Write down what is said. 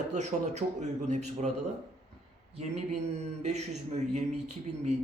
Da şu anda çok uygun Hepsiburada da. 20.500 mü 22.000 mi?